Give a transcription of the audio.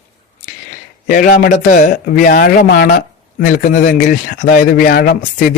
ഏഴാമിടത്ത് വ്യാഴമാണ് നിൽക്കുന്നതെങ്കിൽ, അതായത് വ്യാഴം സ്ഥിതി